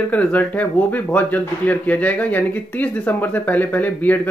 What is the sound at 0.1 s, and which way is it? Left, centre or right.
Speech, centre.